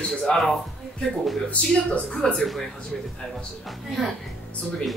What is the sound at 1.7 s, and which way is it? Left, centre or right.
Speech, centre.